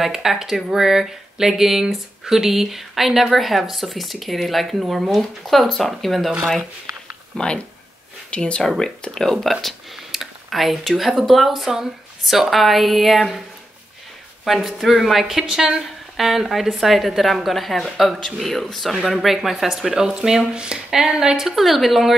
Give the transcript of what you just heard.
Like activewear, leggings, hoodie. I never have sophisticated like normal clothes on, even though my jeans are ripped though, but I do have a blouse on. So I went through my kitchen and I decided that I'm gonna have oatmeal. So I'm gonna break my fast with oatmeal. And I took a little bit longer.